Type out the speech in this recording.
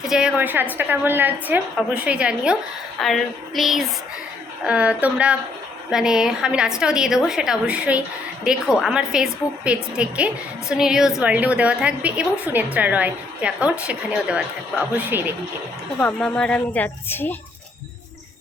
তো যাই হোক, আমার সাজটা কেমন লাগছে অবশ্যই জানিও। আর প্লিজ তোমরা মানে আমি নাচটাও দিয়ে দেবো, সেটা অবশ্যই দেখো। আমার ফেসবুক পেজ থেকে সুনিরিওস ওয়ার্ল্ডেও দেওয়া থাকবে এবং সুনেত্রা রয় যে অ্যাকাউন্ট সেখানেও দেওয়া থাকবে, অবশ্যই দেখে কিন্তু। তো মাম্মা আর আমি যাচ্ছি।